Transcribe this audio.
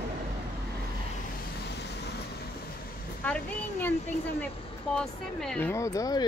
Har vi ingenting som är påse med? Ja, där.